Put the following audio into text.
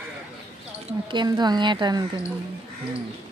କେନ୍ ଧନିଆଟା ଏମିତି।